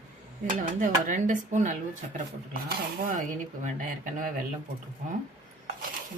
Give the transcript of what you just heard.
இதில் வந்து ஒரு 2 ஸ்பூன் அளவு சர்க்கரை போட்டுக்கலாம். ரொம்ப இனிப்பு வேண்டாம், ஏற்கனவே வெல்லம் போட்டிருக்கோம்.